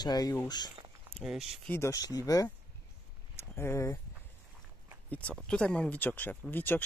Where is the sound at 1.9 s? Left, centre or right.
Left.